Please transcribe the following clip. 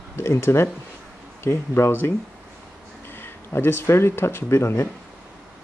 The internet, okay, browsing. I just fairly touch a bit on it.